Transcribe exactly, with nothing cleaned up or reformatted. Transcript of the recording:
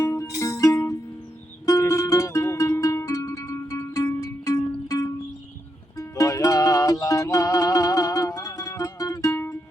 এসো দয়াল আমার।